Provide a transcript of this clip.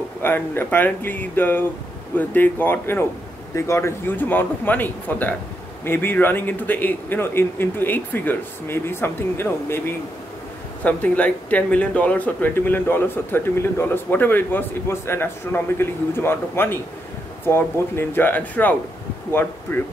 And apparently they got a huge amount of money for that. Maybe running into the eight, you know, into eight figures, maybe something, you know, maybe something like $10 million or $20 million or $30 million, whatever it was, it was an astronomically huge amount of money for both Ninja and Shroud, who are